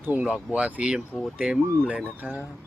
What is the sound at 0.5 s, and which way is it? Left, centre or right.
Speech, centre.